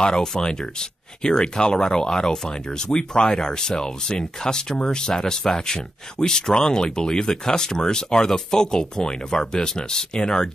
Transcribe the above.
Auto Finders. Here at Colorado Auto Finders, we pride ourselves in customer satisfaction. We strongly believe that customers are the focal point of our business and are